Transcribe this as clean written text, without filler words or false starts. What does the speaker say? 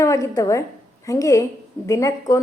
ಆಗಿದ್ದವ. ಹಾಗೆ ದಿನಕ್ಕೊಂದು.